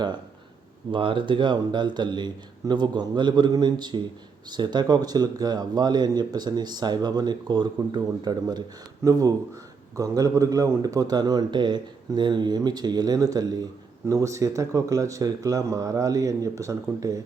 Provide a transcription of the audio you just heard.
వారధిగా ఉండాలి తల్లి. నువ్వు గొంగళి పురుగు నుంచి సీతాకోక చిలుకగా అవ్వాలి అని చెప్పేసి అని సాయిబాబాని కోరుకుంటూ ఉంటాడు. మరి నువ్వు గొంగళి పురుగులా ఉండిపోతాను అంటే నేను ఏమీ చెయ్యలేను తల్లి. నువ్వు సీతాకోకలా చిలుకలా మారాలి అని చెప్పేసి అనుకుంటే.